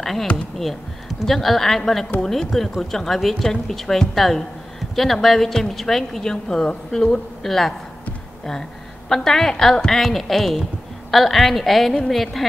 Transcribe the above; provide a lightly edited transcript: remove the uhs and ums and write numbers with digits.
Li នេះអញ្ចឹង li របស់អ្នកគ្រូនេះគឺអ្នកគ្រូចង់ឲ្យវាចេញពីឆ្វេងទៅអញ្ចឹងដើម្បីវាចេញពីឆ្វេងគឺយើងប្រើ float left ចាប៉ុន្តែ li នៃ a li នៃ a នេះមានន័យថា